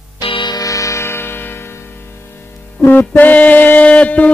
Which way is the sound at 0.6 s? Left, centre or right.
Left.